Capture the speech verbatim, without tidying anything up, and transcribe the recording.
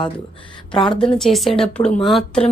కాదు, ప్రార్థన చేసేటప్పుడు మాత్రమే.